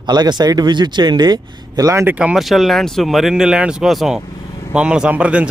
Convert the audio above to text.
అలాగే site visit చేయండి. ఇలాంటి కమర్షియల్ ల్యాండ్స్, మరిన్ని ల్యాండ్స్ కోసం మమ్మల్ని సంప్రదించండి.